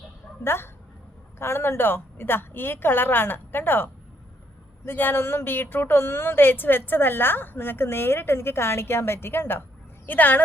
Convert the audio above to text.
ഇതാ കാണുന്നുണ്ടോ? ഇതാ ഈ കളറാണ്, കണ്ടോ? ഇത് ഞാനൊന്നും ബീട്രൂട്ട് ഒന്നും തേച്ച് വെച്ചതല്ല, നിങ്ങൾക്ക് നേരിട്ട് എനിക്ക് കാണിക്കാൻ പറ്റി, കണ്ടോ? ഇതാണ്.